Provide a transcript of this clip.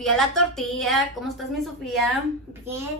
La tortilla. ¿Cómo estás, mi Sofía? Bien.